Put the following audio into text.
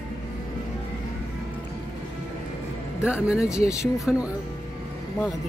دائما اجي اشوفهن ما أدري.